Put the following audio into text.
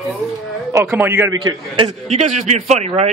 Oh, come on, you got to be kidding. You guys are just being funny, right?